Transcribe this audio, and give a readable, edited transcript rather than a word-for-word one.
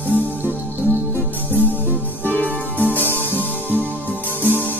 (no speech)